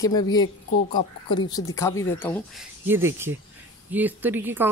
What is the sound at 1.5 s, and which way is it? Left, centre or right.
Speech, centre.